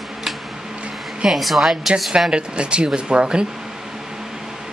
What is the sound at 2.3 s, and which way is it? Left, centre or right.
Speech, right.